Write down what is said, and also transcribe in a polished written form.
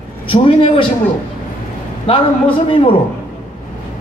주인의 것이므로, 나는 머슴이므로.